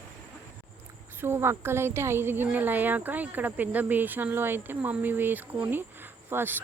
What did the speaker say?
So వక్కలైతే 5 గిన్నెలు అయ్యాక ఇక్కడ పెద్ద బేషన్లో అయితే మమ్మీ వేసుకొని ఫస్ట్.